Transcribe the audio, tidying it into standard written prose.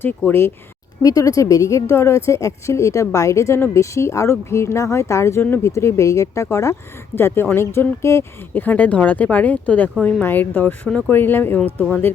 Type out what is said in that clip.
করে ভিতরে যে ব্যারিকেড দেওয়া রয়েছে, অ্যাকচুয়ালি এটা বাইরে যেন বেশি আরও ভিড় না হয় তার জন্য ভিতরে ব্যারিকেডটা করা, যাতে অনেকজনকে এখানটায় ধরাতে পারে। তো দেখো আমি মায়ের দর্শনও করে নিলাম এবং তোমাদের।